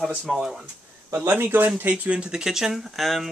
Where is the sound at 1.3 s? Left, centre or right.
Right.